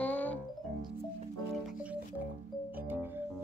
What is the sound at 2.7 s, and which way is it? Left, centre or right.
Music, centre.